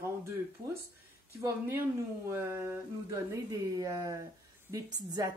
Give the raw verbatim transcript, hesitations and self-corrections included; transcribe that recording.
deux pouces, qui va venir nous, euh, nous donner des, euh, des petites